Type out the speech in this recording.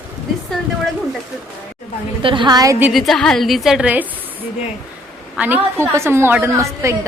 दिसल तेवढं घेऊन टाकतो. तर हा आहे दीदीचा हल्दीचा ड्रेस आणि खूप असं मॉडर्न, मस्त एकदम.